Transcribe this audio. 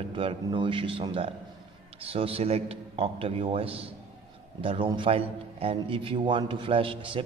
12, no issues on that. So select OctaviOS, the ROM file, and if you want to flash